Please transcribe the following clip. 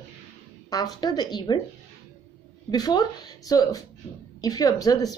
After the event, before, so if you observe this